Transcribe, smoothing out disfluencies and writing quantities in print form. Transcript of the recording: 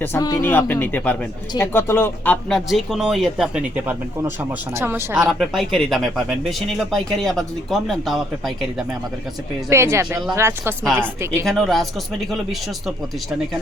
চান তিনিও আপনি নিতে পারবেন। এক কথা হলো আপনার যে কোনো ইয়েতে আপনি নিতে পারবেন, কোনো সমস্যা নাই। আর আপনি পাইকারি দামে পাবেন, বেশি নিলে পাইকারি, আবার যদি কম নেন তাও আপনি পাইকারি দামে আমাদের কাছে পেয়ে যাবেন ইনশাআল্লাহ। রাজ কসমেটিক্স থেকে। এখানেও রাজ কসমেটিক হলো বিশ্বস্ত প্রতিষ্ঠান। এখানে।